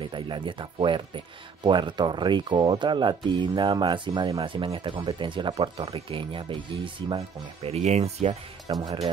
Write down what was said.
De Tailandia está fuerte. Puerto Rico, otra latina máxima de máxima en esta competencia, la puertorriqueña, bellísima, con experiencia. La mujer.